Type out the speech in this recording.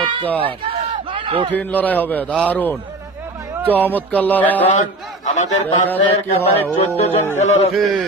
চমৎকার কঠিন লড়াই হবে, দারুণ চমৎকার লড়াই। এখন আমাদের দেখা যাক কি হয়। 14 জন খেলোয়াড় আছে। কঠিন।